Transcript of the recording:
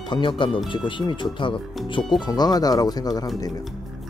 박력감 넘치고 힘이 좋고 건강하다라고 생각을 하면 되면.